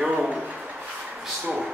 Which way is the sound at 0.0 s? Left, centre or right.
Centre.